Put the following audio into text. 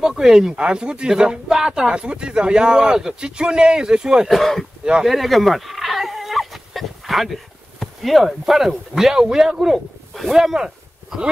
Kwenyu. Handisi kutiza. Ndakakubata. Handisi kutiza. Ya. Chichunei zveshuwa. Ya. Bereke mwana. Hande. Iyo, mfana, uya uya kuno. Uya mwana.